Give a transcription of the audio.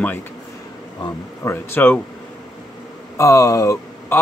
Mic. All right, so.